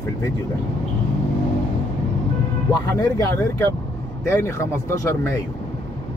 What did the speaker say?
في الفيديو ده. وهنرجع نركب تاني 15 مايو.